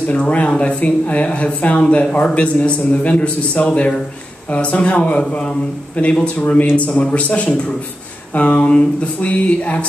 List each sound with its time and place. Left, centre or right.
0.0 s a man's voice: left